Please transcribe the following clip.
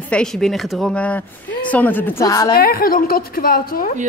Feestje binnengedrongen zonder te betalen. Dat is erger dan kattenkwaad, hoor.